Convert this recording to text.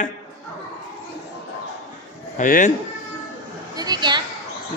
Hoi in.